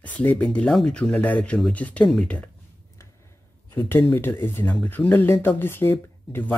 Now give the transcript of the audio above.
slab in the longitudinal direction, which is 10 meter. So 10 meter is the longitudinal length of the slab.